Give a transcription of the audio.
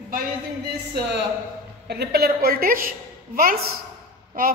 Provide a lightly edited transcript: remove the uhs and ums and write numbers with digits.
By using this repeller voltage, once